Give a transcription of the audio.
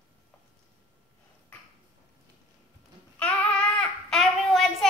Everyone.